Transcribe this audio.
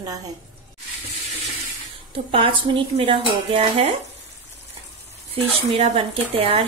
है। तो 5 मिनट मेरा हो गया है, फिश मेरा बनके तैयार।